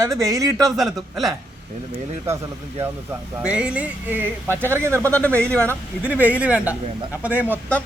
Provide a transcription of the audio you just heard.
അതായത് വെയിൽ കിട്ടാത്ത സ്ഥലത്തും അല്ലേ? വെയിൽ കിട്ടാത്ത സ്ഥലത്തും ചെയ്യാവുന്ന വെയിൽ, പച്ചക്കറിക്ക് നിർബന്ധമായിട്ട് വെയിൽ വേണം, ഇതിന് വെയിൽ വേണ്ട. അപ്പൊ ദേ മൊത്തം.